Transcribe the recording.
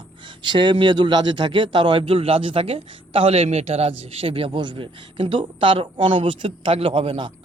সে মেয়ে যদি রাজি থাকে, তার ওয়াইফ যদি রাজি থাকে, তাহলে এই মেয়েটা রাজি, সে বিয়ে বসবে, কিন্তু তার অনুপস্থিত থাকলে হবে না।